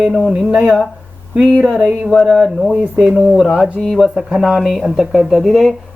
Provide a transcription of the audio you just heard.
ನಿನ್ನಯ ವೀರರೈವರ ನೋಯಿಸೇನು ರಾಜೀವ ಸಖನಾನೆ ಅಂತಕ್ಕಂಥದ್ದಿದೆ.